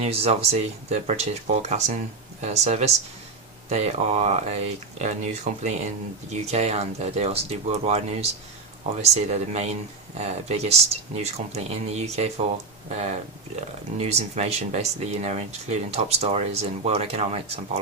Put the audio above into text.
News is obviously the British Broadcasting Service. They are a news company in the UK, and they also do worldwide news. Obviously, they're the main biggest news company in the UK for news information, basically, you know, including top stories and world economics and politics.